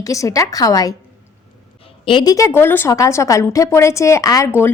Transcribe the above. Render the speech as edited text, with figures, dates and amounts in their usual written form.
সেটা খাওয়াই। এদিকে গোলু সকাল সকাল উঠে পড়েছে আর গোলু।